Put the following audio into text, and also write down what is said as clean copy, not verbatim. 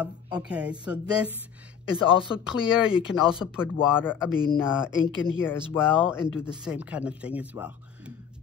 Okay, so this is also clear. You can also put ink in here as well and do the same kind of thing as well.